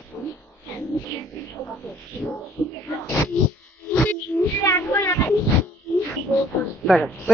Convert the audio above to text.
দেখেন।